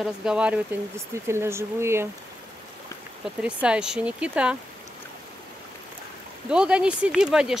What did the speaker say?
Разговаривать, они действительно живые. Потрясающе. Никита, долго не сиди в воде.